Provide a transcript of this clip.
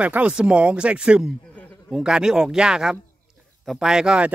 แบบเข้าสมองแทรกซึม วงการนี้ออกยากครับ ต่อไปก็จะ